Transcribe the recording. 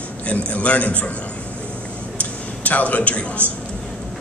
And learning from them. Childhood dreams.